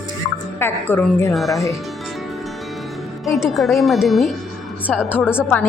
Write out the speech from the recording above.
Pack करून घेणार आहे. इथे कढईमध्ये मी थोडंसं पाणी.